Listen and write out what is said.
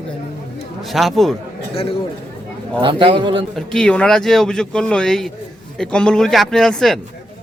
শাহপুর। নামটা আবার বলেন। আর কি ওনারা যে অভিযোগ করলো, এই এই কম্বলগুলো কি আপনি আনছেন?